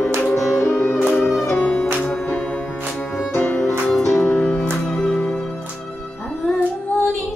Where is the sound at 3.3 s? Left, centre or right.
Left.